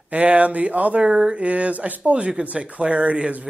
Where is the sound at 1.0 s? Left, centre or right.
Right.